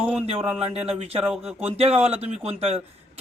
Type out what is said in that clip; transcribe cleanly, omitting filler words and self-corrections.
होऊन देवराम लांडेंना विचारावं की कोणत्या गावाला तुम्ही कोणता.